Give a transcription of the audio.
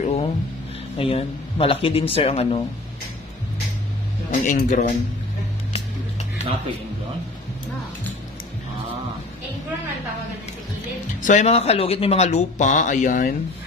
Oh. Ayan. Malaki din, sir, ang ano, ang ingron. Nato ingrown? No. Ah. Ingrown man tawagan na sa gilid. So ay mga kalugit, may mga lupa, ayan.